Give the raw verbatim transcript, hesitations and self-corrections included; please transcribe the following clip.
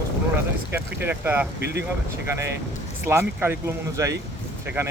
পনেরো হাজার স্কোয়ার ফিটের একটা বিল্ডিং হবে। সেখানে ইসলামিক কারিকুলাম অনুযায়ী সেখানে।